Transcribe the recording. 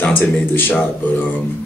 Donte made the shot, but.